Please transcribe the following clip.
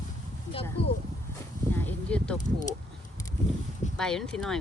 ตัวผู้ หญ้าเอ็นยืดตัวผู้ ใบมันสิน้อย